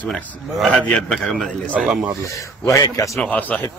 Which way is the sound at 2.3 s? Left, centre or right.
Left.